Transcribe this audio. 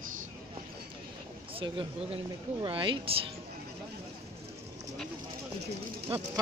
So we're going to make a right. Oh,